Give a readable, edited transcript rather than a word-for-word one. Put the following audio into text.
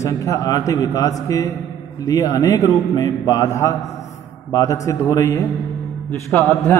संख्या आर्थिक विकास के लिए अनेक रूप में बाधक सिद्ध हो रही है, जिसका अध्ययन।